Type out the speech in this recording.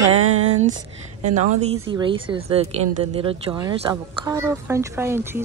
Pens and all these erasers, look, in the little jars. Avocado, french fry, and cheese.